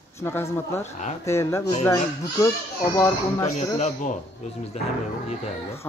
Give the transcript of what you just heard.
Shunaqa xizmatlar tayyorlab, o'zlaring bukib, olib borib o'rnashtirib. Imkoniyatlar bor. O'zimizda hamma yo'q yetarli.